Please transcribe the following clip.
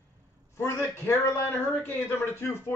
For the Carolina Hurricanes, number to 249.